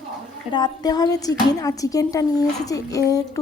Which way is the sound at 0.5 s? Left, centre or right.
Centre.